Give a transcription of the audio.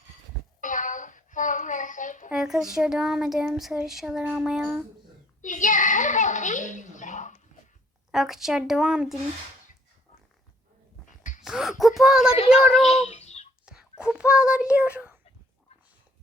Ya. Tamam, her şey. Arkadaşlar, devam edelim sarı eşyaları almaya. Ya sarı bal değil. Arkadaşlar, devam edelim. Kupa alabiliyorum. Kupa alabiliyorum.